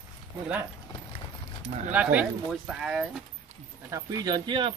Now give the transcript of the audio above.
1កន្លះ 1កន្លះ2 មួយខ្សែ ថា2ច្រើនជាង។